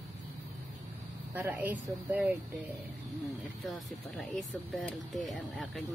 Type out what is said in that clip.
Paraiso Verde. Ito si Paraiso Verde ang aking